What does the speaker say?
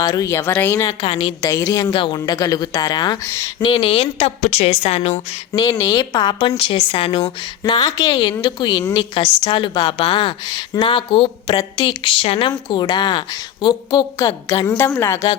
వారు ఎవరైనా కానీ ధైర్యంగా ఉండగలుగుతారా? నేనేం తప్పు చేశాను? నేనే పాపం చేశాను? నాకే ఎందుకు ఇన్ని కష్టాలు బాబా? నాకు ప్రతి క్షణం కూడా ఒక్కొక్క గండంలాగా.